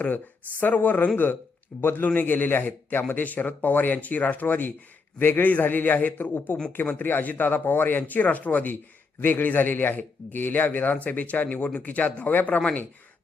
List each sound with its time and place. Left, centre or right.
0.6 s a man's voice: left
2.0 s a man's voice: left